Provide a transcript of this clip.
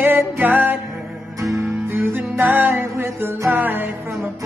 And guide her through the night with the light from above.